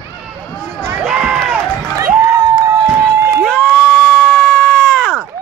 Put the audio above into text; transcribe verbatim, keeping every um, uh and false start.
Yeah!